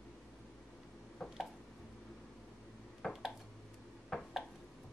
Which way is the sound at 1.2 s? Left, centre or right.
Centre.